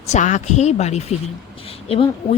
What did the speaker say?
চা খেয়েই বাড়ি ফিরি। এবং ওই।